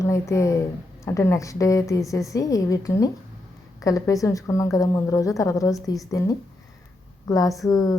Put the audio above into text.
అయితే అంటే next day తీసేసి వీటిని కలిపేసి ఉంచుకున్నాం కదా ముందు రోజు, తర్వాత రోజు తీసి దీన్ని గ్లాసు.